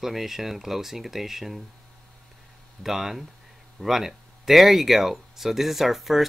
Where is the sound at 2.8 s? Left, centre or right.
Centre.